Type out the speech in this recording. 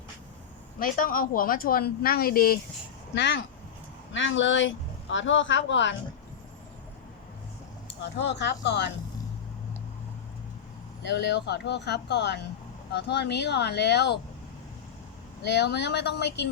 ไม่ต้องเอาหัวมาชน นั่งให้ดี นั่ง นั่งเลย ขอโทษครับก่อน ขอโทษครับก่อน เร็วๆ ขอโทษครับก่อน ขอโทษมีก่อนเร็ว เร็วไม่งั้นไม่ต้องไม่กิน